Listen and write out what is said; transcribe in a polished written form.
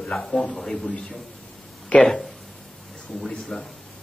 La contre-révolution? Kera. Est-ce que vous voulez cela?